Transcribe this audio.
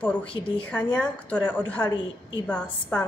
Poruchy dýchania, ktoré odhalí iba spánkový.